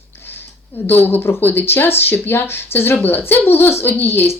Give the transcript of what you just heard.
Довго проходить час, щоб я це зробила. Це було з однієї.